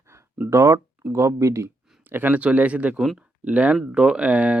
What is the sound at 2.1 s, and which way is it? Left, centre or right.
Speech, right.